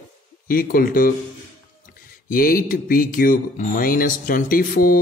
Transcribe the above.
Equal to 8p cube minus 24.